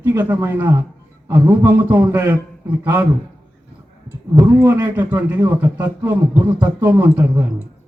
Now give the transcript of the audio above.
వ్యక్తిగతమైన ఆ రూపముతో ఉండే కాదు. గురువు అనేటటువంటిది ఒక తత్వము, గురు తత్వము అంటారు దాన్ని.